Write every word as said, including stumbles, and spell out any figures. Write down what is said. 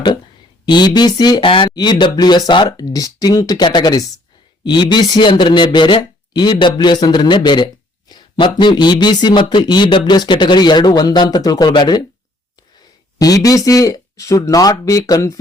E B C and E W S are distinct categories. E B C ಅಂದ್ರೆ ಬೇರೆ, E W S ಅಂದ್ರೆ ಬೇರೆ. ಮತ್ ನೀವು E B C ಮತ್ತು E W S category ಎರಡು ಒಂದ ಅಂತ ತಿಳ್ಕೊಳ್ಬೇಡ್ರಿ. E B C should not be.